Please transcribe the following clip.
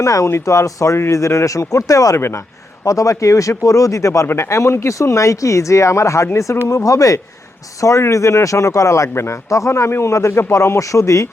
না, উনি তো আর সলিড রিজেনারেশন করতে পারবে না, অথবা কেউ এসে করেও দিতে পারবে না, এমন কিছু নাই কি যে আমার হার্ডনেস রিমুভ হবে, সয়েল রিজেনারেশনও করা লাগবে না? তখন আমি ওনাদেরকে পরামর্শ দিই।